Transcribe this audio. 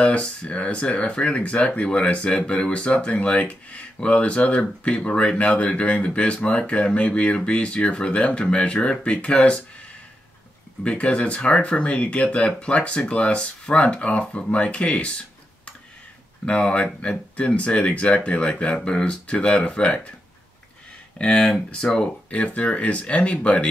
I said, I forget exactly what I said, but it was something like, well, there's other people right now that are doing the Bismark, and maybe it'll be easier for them to measure it because it's hard for me to get that plexiglass front off of my case. Now, I didn't say it exactly like that, but it was to that effect. And so if there is anybody